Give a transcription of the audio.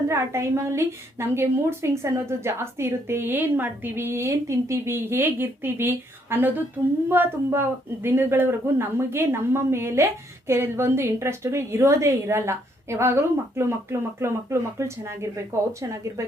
ಅಂದರೆ ಆ ಟೈಮಲ್ಲಿ ನಮಗೆ ಮೂಡ್ ಸ್ವಿಂಗ್ಸ್ ಅನ್ನೋದು ಜಾಸ್ತಿ ಇರುತ್ತೆ. ಏನು ಮಾಡ್ತೀವಿ, ಏನು ತಿಂತೀವಿ, ಹೇಗಿರ್ತೀವಿ ಅನ್ನೋದು ತುಂಬ ತುಂಬ ದಿನಗಳವರೆಗೂ ನಮಗೆ ನಮ್ಮ ಮೇಲೆ ಕೆಲವೊಂದು ಇಂಟ್ರೆಸ್ಟ್ಗಳು ಇರೋದೇ ಇರಲ್ಲ. ಯಾವಾಗಲೂ ಮಕ್ಕಳು ಮಕ್ಕಳು ಮಕ್ಕಳು ಮಕ್ಕಳು ಮಕ್ಕಳು ಚೆನ್ನಾಗಿರ್ಬೇಕು, ಅವ್ರು ಚೆನ್ನಾಗಿರ್ಬೇಕು.